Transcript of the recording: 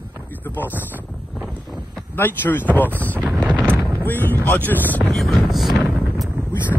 Is the boss. Nature is the boss. We are just humans. We should